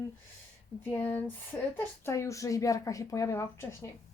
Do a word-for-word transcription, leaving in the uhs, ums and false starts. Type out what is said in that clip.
Więc też tutaj już rzeźbiarka się pojawiała wcześniej.